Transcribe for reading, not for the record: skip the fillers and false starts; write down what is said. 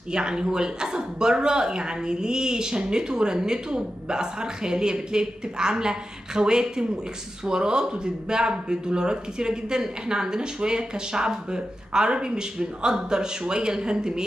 يعني هو للأسف بره يعني ليه شنته ورنته بأسعار خيالية، بتلاقي بتبقى عامله خواتم واكسسوارات وتتباع بدولارات كتيرة جدا. إحنا عندنا شوية كشعب عربي مش بنقدر شوية ال handmade.